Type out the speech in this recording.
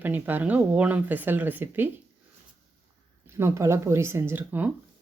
பண்ணி பாருங்கள். Onam special recipe நம்ம பழப்பொரி செஞ்சுருக்கோம்.